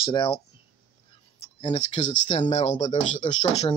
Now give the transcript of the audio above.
It out, and it's because it's thin metal, but there's structure in